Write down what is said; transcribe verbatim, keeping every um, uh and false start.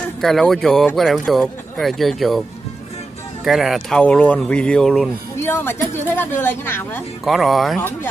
Cái đâu có chụp, cái này không chụp, cái này chưa chụp. Cái này là thâu luôn, video luôn. Video mà cháu chưa thấy bác đưa lên cái nào hả? Có rồi.